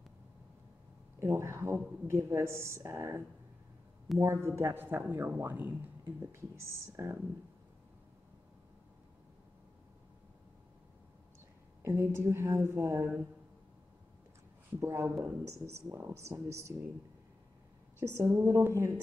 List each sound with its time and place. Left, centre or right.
1.2 s speech: right
4.7 s speech: right
11.8 s speech: right
14.8 s speech: right
17.9 s speech: right